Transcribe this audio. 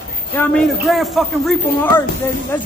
You know what I mean? The grand fucking reaper on earth, baby. Let's